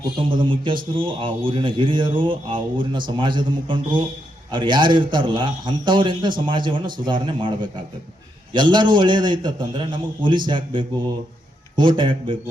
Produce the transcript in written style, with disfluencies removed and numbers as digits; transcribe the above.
ಕುಟುಂಬದ ಮುಖ್ಯಸ್ಥರು, ಆ ಊರಿನ ಹಿರಿಯರು, ಆ ಊರಿನ ಸಮಾಜದ ಮುಖಂಡರು, ಅವ್ರು ಯಾರು ಇರ್ತಾರಲ್ಲ ಅಂಥವರಿಂದ ಸಮಾಜವನ್ನು ಸುಧಾರಣೆ ಮಾಡಬೇಕಾಗ್ತದೆ. ಎಲ್ಲರೂ ಒಳ್ಳೇದೈತಂದ್ರೆ ನಮಗೆ ಪೊಲೀಸ್ ಯಾಕೆ ಬೇಕು, ಕೋರ್ಟ್ ಯಾಕೆ ಬೇಕು?